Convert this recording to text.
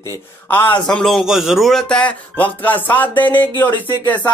आज हम लोगों को जरूरत है वक्त का साथ देने की और इसी के साथ।